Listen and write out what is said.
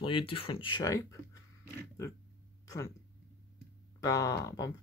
A different shape. The front bar, bumper.